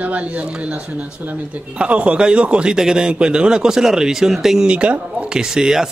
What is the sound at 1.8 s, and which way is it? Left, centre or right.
A man's voice, right.